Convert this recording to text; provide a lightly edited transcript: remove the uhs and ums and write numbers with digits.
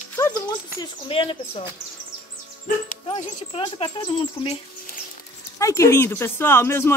Todo mundo precisa comer, né, pessoal? Então a gente planta para todo mundo comer. Ai, que lindo, pessoal. Meus